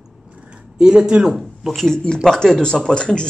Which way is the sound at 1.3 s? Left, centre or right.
Centre.